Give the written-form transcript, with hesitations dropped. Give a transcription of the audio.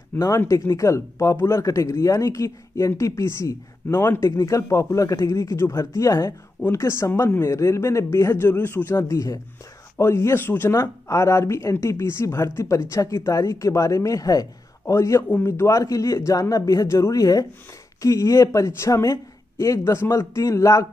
Non technical popular category यानी कि NTPC non technical popular category की जो भर्तियां हैं उनके संबंध में रेलवे ने बेहद जरूरी सूचना दी है। और ये सूचना आरआरबी एनटीपीसी भर्ती परीक्षा की तारीख के बारे में है। और यह उम्मीदवार के लिए जानना बेहद जरूरी है कि ये परीक्षा में 1.3 लाख।